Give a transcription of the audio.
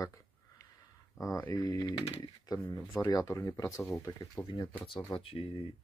I ten wariator nie pracował tak, jak powinien pracować i